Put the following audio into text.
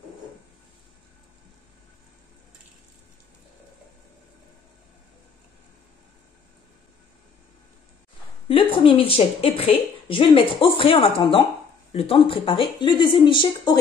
Le premier milkshake est prêt. Je vais le mettre au frais en attendant le temps de préparer le deuxième milkshake au.